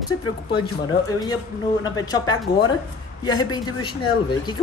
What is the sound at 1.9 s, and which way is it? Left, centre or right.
Speech, centre.